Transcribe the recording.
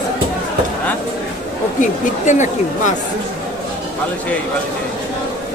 হ্যাঁ, ও কি পিত্তে নাকি মাছ? বালিশেই।